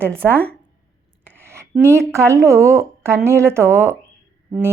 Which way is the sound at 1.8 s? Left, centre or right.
Right.